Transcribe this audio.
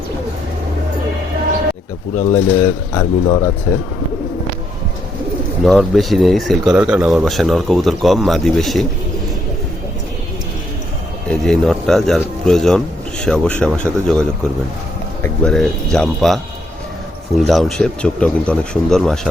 একটা পুরান লাইনের আর্মি নর আছে, নর বেশি নেই সেল করার কারণ আমার বাসায় নর কবুতর কম, মাদি বেশি। এই যে নরটা, যার প্রয়োজন সে অবশ্যই আমার সাথে যোগাযোগ করবেন। একবারে জাম্পা, ফুল ডাউন শেপ, চোখটাও কিন্তু অনেক সুন্দর মাশাআল্লাহ।